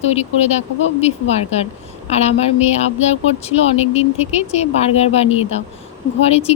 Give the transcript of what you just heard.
তৈরি করে দেখাবো বিফ বার্গার। আর আমার মেয়ে আবদার করছিল অনেক দিন থেকে যে বার্গার বানিয়ে দাও। ঘরে।